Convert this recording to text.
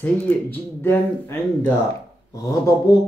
سيء جدا عند غضبه.